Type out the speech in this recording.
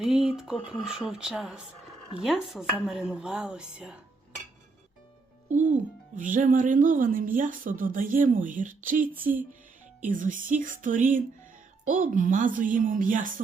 Швидко пройшов час, м'ясо замаринувалося. У вже мариноване м'ясо додаємо гірчиці і з усіх сторін обмазуємо м'ясо.